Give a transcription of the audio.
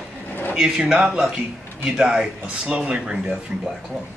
If you're not lucky, you die a slow lingering death from black lung.